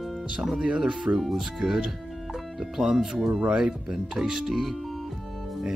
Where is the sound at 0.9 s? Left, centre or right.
Centre.